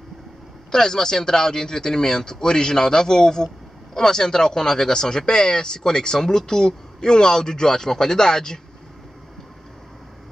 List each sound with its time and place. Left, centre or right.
0.7 s speech: centre